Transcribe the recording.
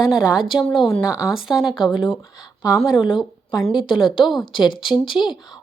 తన రాజ్యంలో ఉన్న ఆస్థాన కవులు, పామరులు, పండితులతో చర్చించి.